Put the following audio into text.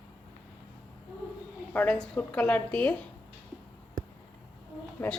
Orange food colour দিয়ে। Mash.